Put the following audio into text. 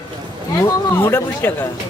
মুড়া 20 টাকা।